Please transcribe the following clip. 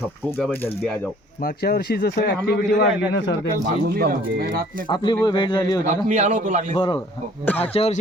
सबको क्या भाई, जल्दी आ जाओ. मागच्या वर्षी जसं ऍक्टिव्हिटी वाढली ना सर त्यांची. मालूम था मुझे. आपली भेट झाली होती ना? मी आलो होतो लागले. बरोबर, मागच्या वर्षी.